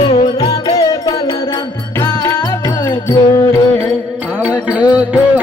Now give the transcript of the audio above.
બોલાવે બલરામ આવજો રે. આવજો.